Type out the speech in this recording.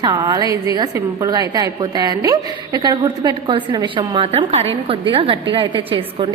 చాలా ఈజీగా సింపుల్గా అయితే అయిపోతాయండి. ఇక్కడ గుర్తుపెట్టుకోవాల్సిన విషయం మాత్రం కర్రీని కొద్దిగా గట్టిగా అయితే చేసుకోండి.